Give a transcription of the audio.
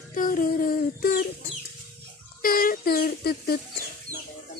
Tururutut. Turutut.